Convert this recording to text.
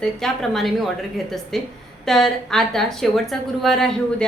त्याप्रमाणे मी ऑर्डर घेत असते. तर आता शेवटचा गुरुवार आहे उद्या.